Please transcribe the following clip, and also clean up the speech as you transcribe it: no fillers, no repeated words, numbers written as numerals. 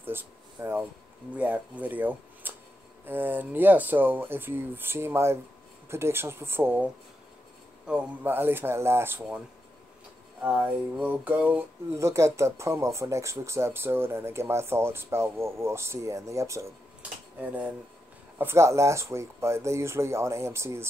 This react video. And yeah, so if you've seen my predictions before, oh, at least my last one, I will go look at the promo for next week's episode and get my thoughts about what we'll see in the episode. And then, I forgot last week, but they usually on AMC's.